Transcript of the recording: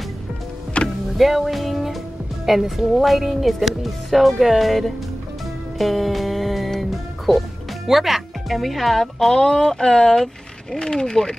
And we're going, and this lighting is gonna be so good and cool. We're back and we have all of, oh Lord.